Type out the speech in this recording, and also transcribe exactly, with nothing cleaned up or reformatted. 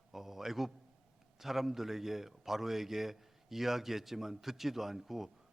어, 애굽 사람들에게, 바로에게 이야기했지만 듣지도 않고.